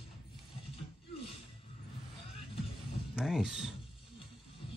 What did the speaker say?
Nice.